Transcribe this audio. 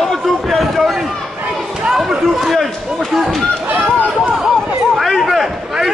Om het hoekje heen, Johnny. Om het hoekje heen, om het hoekje. Even, even.